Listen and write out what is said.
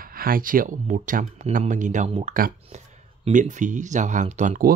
2.150.000 đồng một cặp, miễn phí giao hàng toàn quốc.